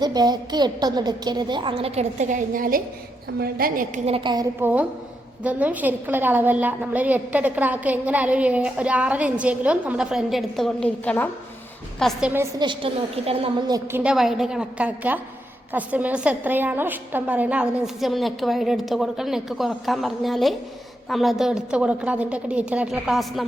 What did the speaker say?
Back 8 ഒന്നും എടുക്കരുത്. അങ്ങനെയൊക്കെ എടുത്തു കഴിഞ്ഞാൽ നമ്മളുടെ നെക്ക് ഇങ്ങനെ കയറിപ്പോവും. ഇതൊന്നും ശരിക്കുള്ളൊരളവല്ല. നമ്മളൊരു 8 എടുക്കണ ആൾക്ക് എങ്ങനെയായാലും ഒരു 6.5 ഇഞ്ചെങ്കിലും നമ്മുടെ ഫ്രണ്ട് എടുത്തുകൊണ്ടിരിക്കണം. കസ്റ്റമേഴ്സിന്റെ ഇഷ്ടം നോക്കിയിട്ടാണ് നമ്മൾ നെക്കിന്റെ വൈഡ് കണക്കാക്കുക. കസ്റ്റമേഴ്സ് എത്രയാണോ ഇഷ്ടം പറയുന്നത് അതിനനുസരിച്ച് നമ്മൾ നെക്ക് വൈഡ് എടുത്ത് കൊടുക്കണം. നെക്ക് കുറക്കാൻ പറഞ്ഞാൽ നമ്മളത് എടുത്ത് കൊടുക്കണം. അതിന്റെയൊക്കെ ഡീറ്റെയിൽ ആയിട്ടുള്ള ക്ലാസ്.